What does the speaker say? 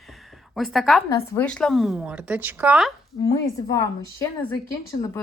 Ось така в нас вийшла мордочка. Ми з вами ще не закінчили, бо